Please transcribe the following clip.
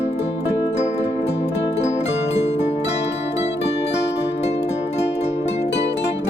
(no speech)